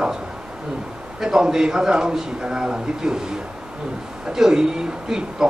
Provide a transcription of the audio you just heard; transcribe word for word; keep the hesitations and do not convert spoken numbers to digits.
走出来。嗯。彼当地较早拢是干焦人去钓鱼啦。嗯。啊，钓鱼对当。